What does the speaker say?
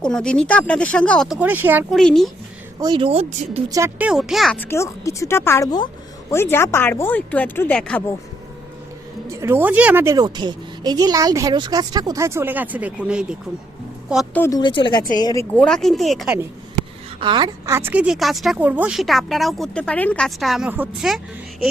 কোনোদিনই তো আপনাদের সঙ্গে অত করে শেয়ার করিনি, ওই রোজ দু চারটে ওঠে, আজকেও কিছুটা পারবো, ওই যা পারবো একটু একটু দেখাবো। রোজই আমাদের ওঠে। এই যে লাল ঢেঁড়স গাছটা কোথায় চলে গেছে দেখুন, এই দেখুন কত দূরে চলে গেছে, এর গোড়া কিন্তু এখানে। আর আজকে যে কাজটা করব সেটা আপনারাও করতে পারেন। কাজটা আমার হচ্ছে।